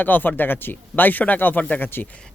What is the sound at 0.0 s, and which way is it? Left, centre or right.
Speech, left.